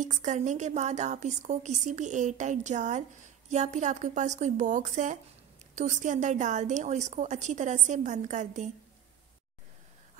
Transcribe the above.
Mix करने के बाद आप इसको किसी भी air tight jar या फिर आपके पास कोई बॉक्स है तो उसके अंदर डाल दें और इसको अच्छी तरह से बंद कर दें।